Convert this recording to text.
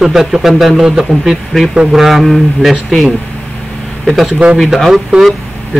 So that you can download the complete free program listing. Let us go with the output.